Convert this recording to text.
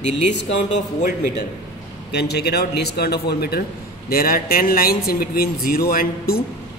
The least count of voltmeter, you can check it out, least count of voltmeter. There are 10 lines in between 0 and 2.